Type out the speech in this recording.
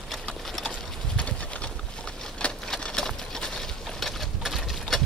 (no speech)